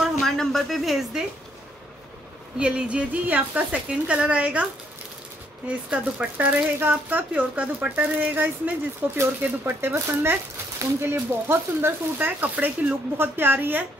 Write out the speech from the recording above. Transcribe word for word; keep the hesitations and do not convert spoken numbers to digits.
और हमारे नंबर पे भेज दे। ये लीजिए जी, ये आपका सेकंड कलर आएगा। ये इसका दुपट्टा रहेगा आपका, प्योर का दुपट्टा रहेगा इसमें। जिसको प्योर के दुपट्टे पसंद है उनके लिए बहुत सुंदर सूट है। कपड़े की लुक बहुत प्यारी है।